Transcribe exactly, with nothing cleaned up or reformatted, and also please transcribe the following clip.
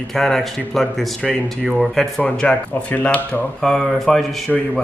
You can actually plug this straight into your headphone jack of your laptop. However, if I just show you what